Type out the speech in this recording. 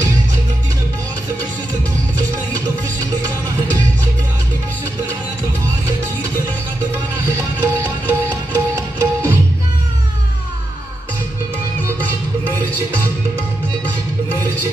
नदी में बहुत से फिशेस है, तुम फिश नहीं तो फिशिंग नहीं जाना है। प्यार के मिशन पे आया था, हार या जीत ये लड़का दीवाना है। मिर्ची मिर्ची।